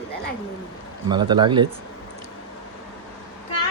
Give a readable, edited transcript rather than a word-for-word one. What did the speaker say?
लागलेली. मला तर लागलेच.